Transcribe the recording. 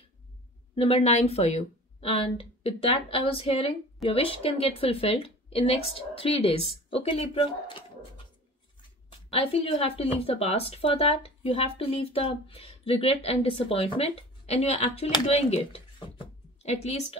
Number 9 for you. And with that, I was hearing your wish can get fulfilled in next 3 days. Okay, Libra? I feel you have to leave the past for that. You have to leave the regret and disappointment, and you are actually doing it. At least